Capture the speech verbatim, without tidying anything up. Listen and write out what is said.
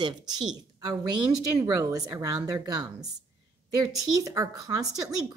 Teeth arranged in rows around their gums. Their teeth are constantly